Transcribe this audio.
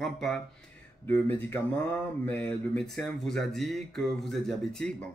Prend pas de médicaments, mais le médecin vous a dit que vous êtes diabétique. Bon,